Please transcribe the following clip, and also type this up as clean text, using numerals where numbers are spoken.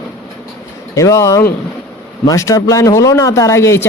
এবং master plan হলো না, তার আগে।